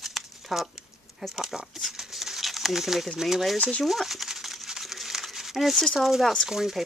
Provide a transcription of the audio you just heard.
Top has pop dots. And you can make as many layers as you want. And it's just all about scoring paper.